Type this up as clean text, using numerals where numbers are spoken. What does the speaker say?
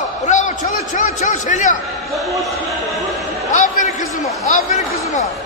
Bravo, çalış çalış çalış Helia. Aferin kızıma, aferin kızıma.